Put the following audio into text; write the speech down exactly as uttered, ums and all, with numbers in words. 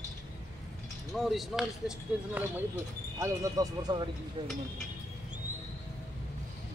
Nourish nourish त्यस्तो tension नले, मैले आजभन्दा दस वर्ष अगाडि किनिसकेको मान्छे।